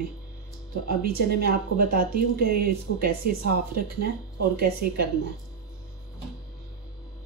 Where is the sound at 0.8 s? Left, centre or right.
Right.